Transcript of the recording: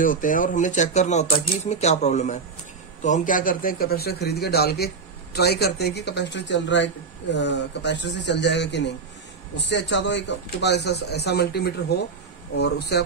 होते हैं और हमने चेक करना होता है कि इसमें क्या प्रॉब्लम है। तो हम क्या करते हैं, कैपेसिटर खरीद के डाल के ट्राई करते हैं कि कैपेसिटर चल रहा है, कैपेसिटर से चल जाएगा कि नहीं। उससे अच्छा तो एक आपके पास ऐसा मल्टीमीटर हो और उससे आप।